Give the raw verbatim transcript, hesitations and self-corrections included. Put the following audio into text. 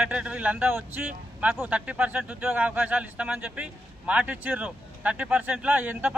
వీళ్ళంతా వచ్చి మాకు థర్టీ పర్సెంట్ ఉద్యోగ అవకాశాలు ఇస్తామని చెప్పి మాట ఇచ్చిర్రు. థర్టీ పర్సెంట్లో ఎంత?